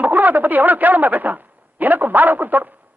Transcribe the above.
நம்ம குடும்பத்தை பத்தி எவ்வளவு கேவலமா பேசுறான். எனக்கும் மாலவுக்கும்.